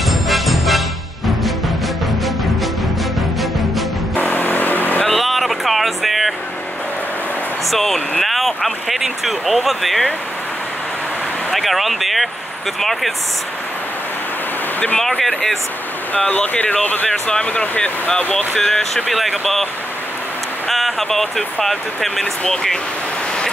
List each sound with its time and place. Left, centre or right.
0.1 s music: centre
4.1 s vehicle: left
5.0 s music: centre
7.7 s speech: centre
11.5 s speech: centre
15.0 s speech: centre
16.3 s speech: left
16.8 s speech: left
17.1 s speech: left
17.5 s speech: left
18.6 s speech: centre
19.0 s speech: centre
20.7 s speech: centre
22.2 s speech: left